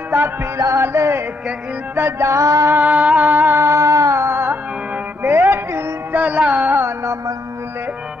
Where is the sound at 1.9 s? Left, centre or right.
Right.